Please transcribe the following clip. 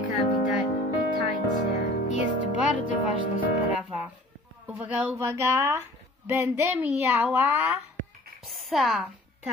Witajcie. Jest bardzo ważna sprawa. Uwaga, uwaga. Będę miała psa.